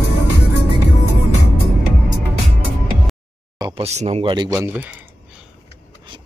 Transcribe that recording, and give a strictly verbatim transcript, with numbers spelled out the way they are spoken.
ವಾಪಸ್ ನಮ್ಮ ಗಾಡಿಗೆ ಬಂದ್ವಿ.